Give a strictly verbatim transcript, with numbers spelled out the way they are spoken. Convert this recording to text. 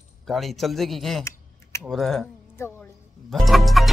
काली चल जाएगी के? और।